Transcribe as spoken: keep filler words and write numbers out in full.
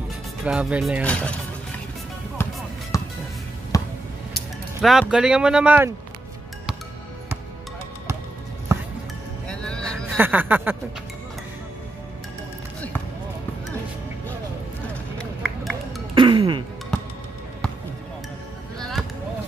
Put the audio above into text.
Travel na yata. Rap, galingan mo naman.